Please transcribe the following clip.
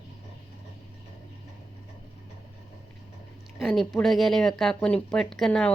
आणि पुढं गेल्या काकूनी पटकन.